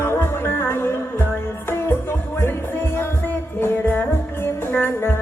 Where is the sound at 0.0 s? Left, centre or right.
Left.